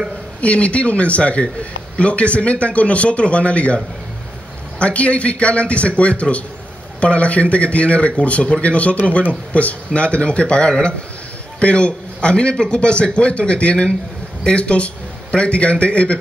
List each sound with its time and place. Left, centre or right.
0.4 s a man's voice: left